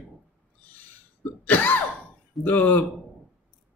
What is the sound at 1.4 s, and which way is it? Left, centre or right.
A man's voice, left.